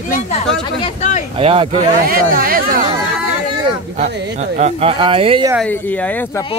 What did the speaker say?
Aquí estoy. Allá, aquí, allá está. A ella y a esta.